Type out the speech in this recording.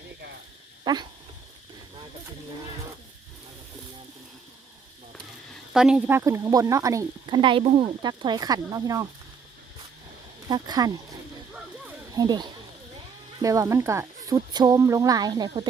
ไป ตอนนี้จะพาขึ้นข้างบนเนาะอันนี้คันไดบ่ฮู้จักเท่าไรขันเนาะพี่น้อง จักขัน ให้เด้ แบบว่ามันก็สุดโทรมลงหลายแหละเพราะ